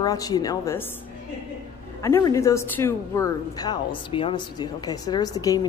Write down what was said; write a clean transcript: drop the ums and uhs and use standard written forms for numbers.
Liberace and Elvis. I never knew those two were pals, to be honest with you. Okay, so there's the gaming.